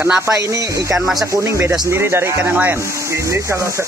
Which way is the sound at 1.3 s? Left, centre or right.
Right.